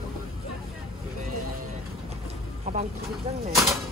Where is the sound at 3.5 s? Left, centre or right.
Centre.